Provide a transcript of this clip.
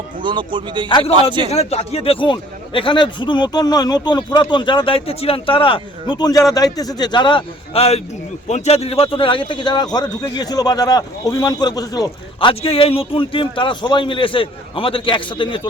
পুরনো কর্মীদের একদম, আপনি এখানে তাকিয়ে দেখুন, এখানে শুধু নতুন নয়, নতুন পুরাতন যারা দায়িত্বে ছিলেন তারা, নতুন যারা দায়িত্বে এসেছে, যারা পঞ্চায়েত নির্বাচনের আগে থেকে যারা ঘরে ঢুকে গিয়েছিল বা যারা অভিমান করে বসেছিল, আজকে এই নতুন টিম তারা সবাই মিলে এসে আমাদেরকে একসাথে নিয়ে চলে।